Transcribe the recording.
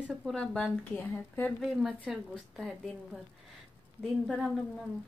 से पूरा बंद किया है, फिर भी मच्छर घुसता है दिन भर। दिन भर हम लोग।